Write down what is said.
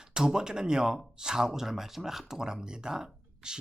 두 번째는요, 4, 5절 말씀을 합독을 합니다.